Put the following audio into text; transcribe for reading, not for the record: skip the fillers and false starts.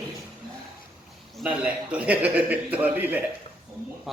นั่นแหละ ตัวนี้ ตัวนี้แหละ